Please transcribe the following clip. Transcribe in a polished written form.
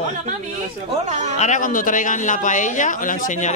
Ahora cuando traigan la paella os la enseñaré.